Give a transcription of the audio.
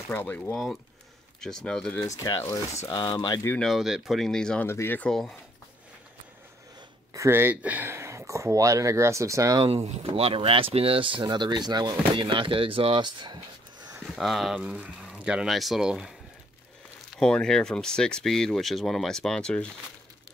Probably won't. Just know that it is catless. I do know that putting these on the vehicle create quite an aggressive sound, a lot of raspiness. Another reason I went with the Yanaka exhaust. Got a nice little horn here from Six Speed, which is one of my sponsors.